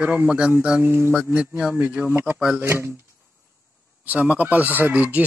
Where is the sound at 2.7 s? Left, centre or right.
Right.